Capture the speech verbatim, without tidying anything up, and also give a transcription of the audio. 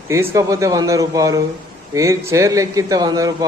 తీసుకపోతే వంద రూపాయలు, వీల్ చైర్లు ఎక్కితే వంద రూపాయలు.